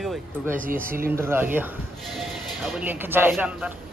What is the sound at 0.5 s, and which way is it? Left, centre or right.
Speech, right.